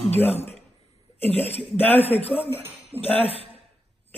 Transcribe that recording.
Drum. Das seconda, das.